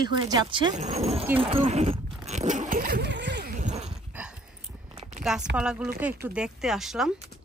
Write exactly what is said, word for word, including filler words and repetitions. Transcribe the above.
হয়ে যাচ্ছে, কিন্তু গাছপালাগুলোকে একটু দেখতে আসলাম।